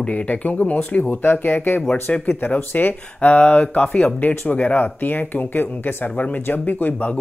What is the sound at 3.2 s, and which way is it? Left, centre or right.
Speech, left.